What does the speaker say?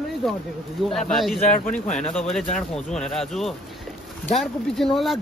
नै झरिदिएको छु यो। भाती जाँड पनि खुवाएन तपाईँले, जाँड खुवाउँछु भनेर आज। जाँडको पछि नलाग।